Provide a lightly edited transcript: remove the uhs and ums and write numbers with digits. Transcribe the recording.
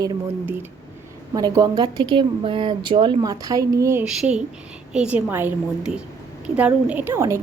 মন্দির, মানে গঙ্গার থেকে জল মাথায় নিয়ে এসেই এই যে মায়ের মন্দির, কি দারুণ! এটা অনেক।